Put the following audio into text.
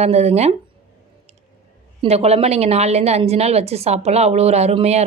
இருந்ததுங்க. இந்த குழம்ப நீங்கள் 4லேருந்து 5 நாள் வச்சு சாப்பிட்லாம், அவ்வளோ ஒரு அருமையாக.